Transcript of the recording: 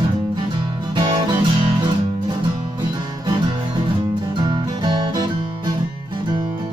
(no speech)